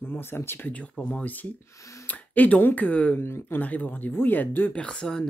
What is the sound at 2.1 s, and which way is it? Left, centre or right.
Speech, left.